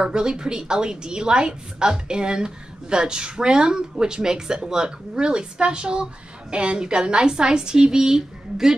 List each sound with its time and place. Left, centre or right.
0.0 s a woman's voice: centre